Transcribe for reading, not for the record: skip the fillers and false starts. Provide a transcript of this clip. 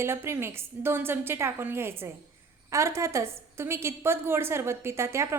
Premix 2 चमचे टाकून घ्यायचं आहे. अर्थातच तुम्ही कितपत गोड सरबत पिता त्याप्रमाणे.